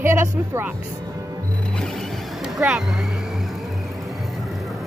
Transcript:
Hit us with rocks. Or gravel, I mean.